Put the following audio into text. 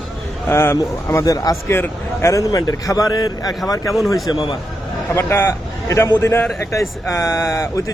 আমাদের আজকের অ্যারেঞ্জমেন্টের খাবার কেমন হয়েছে মামা? খাবারটা এটা মদিনার একটা ঐতিহ্য।